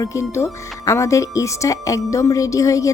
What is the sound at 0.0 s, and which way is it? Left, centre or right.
Speech, left.